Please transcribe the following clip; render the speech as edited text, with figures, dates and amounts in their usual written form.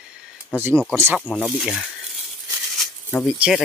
Nó dính một con sóc mà nó bị chết.